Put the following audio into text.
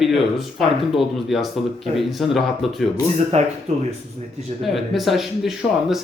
Biliyoruz. Farkında olduğumuz bir hastalık gibi insanı rahatlatıyor bu. Siz de takipte oluyorsunuz neticede. Evet. Böyle. Mesela şimdi şu anda